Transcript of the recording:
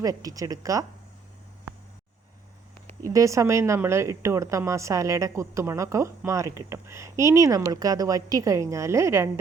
വറ്റിച്ചെടുക്കുക. ഇതേ സമയം നമ്മൾ ഇട്ട് കൊടുത്ത മസാലയുടെ കുത്തുമണമൊക്കെ മാറിക്കിട്ടും. ഇനി നമ്മൾക്ക് അത് വറ്റി കഴിഞ്ഞാൽ 2